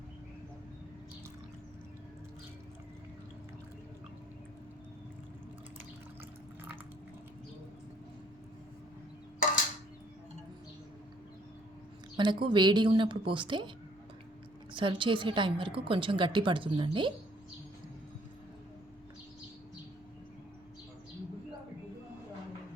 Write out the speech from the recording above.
మనకు వేడి ఉన్నప్పుడు పోస్తే సర్వ్ చేసే టైం వరకు కొంచెం గట్టి పడుతుందండి.